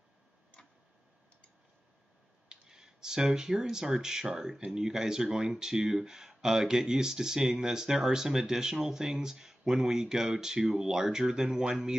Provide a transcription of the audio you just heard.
So here is our chart, and you guys are going to get used to seeing this. There are some additional things when we go to larger than 1 meter.